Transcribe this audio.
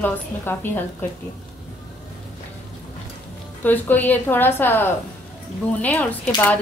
Loss में काफ़ी help करती है। तो इसको ये थोड़ा सा भूने और उसके बाद।